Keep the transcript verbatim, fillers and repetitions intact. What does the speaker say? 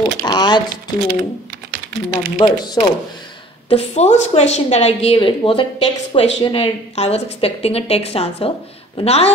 Add two numbers. So the first question that I gave it was a text question and I was expecting a text answer. But now